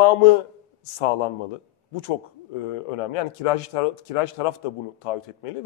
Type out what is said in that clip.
Devamı sağlanmalı. Bu çok önemli. Yani kiracı taraf da bunu taahhüt etmeli.